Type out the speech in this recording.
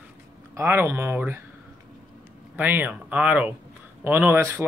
Auto mode. Bam, auto. Well, no, that's